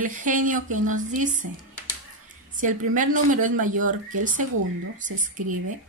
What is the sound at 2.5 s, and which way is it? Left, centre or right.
A woman's voice, right.